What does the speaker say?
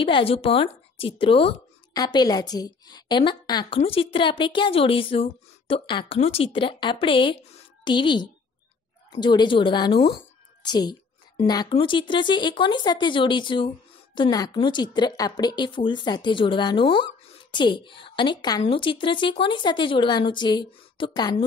બાજુ પણ ચિત્રો આપેલા છે. એમાં આંખનું ચિત્ર આપણે ક્યાં જોડીશું? તો આંખનું ચિત્ર આપણે ટીવી જોડે જોડવાનું છે. નાકનું ચિત્ર છે એ કોની સાથે જોડીશું? તો નાકનું ચિત્ર આપણે એ ફૂલ સાથે જોડવાનું છે. અને કાનનું ચિત્ર છે કોની સાથે જોડવાનું છે? તો કાનનું